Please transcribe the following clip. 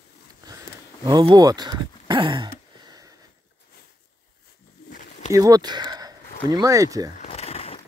Вот. И вот, понимаете,